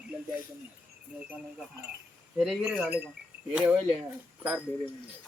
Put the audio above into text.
आपल्याला द्यायचं नाही. द्यायचा नाही का? फेरे गिरे झाले का? फेरे होईल, चार फेरे होईल.